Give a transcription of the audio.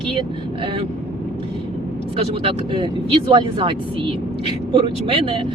Скажімо так, візуалізації. Поруч мене.